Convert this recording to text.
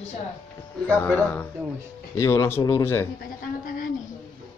Iki kabeh dah. Nah. Ya, Mas. Iya, langsung lurus ya. Baca tangan-tangane.